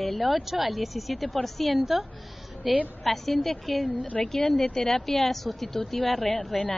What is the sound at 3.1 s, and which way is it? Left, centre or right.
Speech, centre.